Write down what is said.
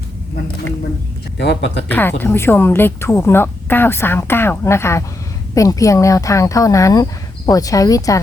มัน แต่ว่าปกติคน ค่ะท่านผู้ชมเลขถูกเนาะ939 นะคะ เป็นเพียงแนวทางเท่านั้น โปรดใช้วิจาร